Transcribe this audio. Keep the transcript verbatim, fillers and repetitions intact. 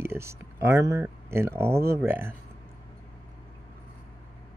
Armor in all the Wrath.